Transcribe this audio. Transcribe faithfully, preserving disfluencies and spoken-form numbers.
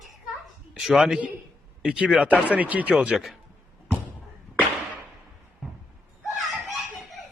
Şu an iki bir atarsan iki iki olacak.